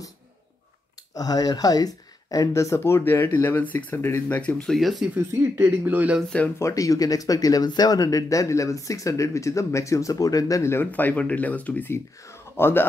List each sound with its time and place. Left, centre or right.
1.1 s speech: left
2.5 s speech: left
4.4 s speech: centre
4.6 s speech: centre
5.4 s speech: right
6.6 s speech: left
10.7 s speech: left
11.9 s speech: left